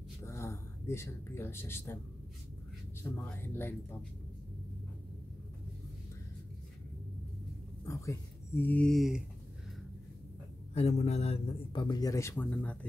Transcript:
Diesel fuel system sa mga inline pump. Okay, ano muna natin, i-familiarize muna natin.